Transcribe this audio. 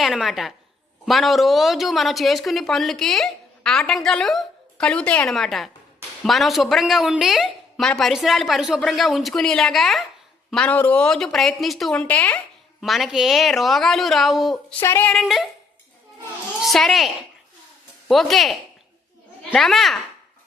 అన్నమాట. మనం రోజు మనం చేసుకునే పనులకి ఆటంకాలు కలుగుతాయి అన్నమాట. మనం శుభ్రంగా ఉండి మన పరిసరాలు పరిశుభ్రంగా ఉంచుకునేలాగా మనం రోజు ప్రయత్నిస్తూ ఉంటే మనకి ఏ రోగాలు రావు. సరే అనండి. సరే, ఓకే. రామా.